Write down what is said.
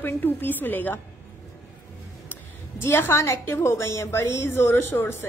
Print 2 piece मिलेगा। जिया Khan active हो गई हैं बड़ी जोरों शोर से।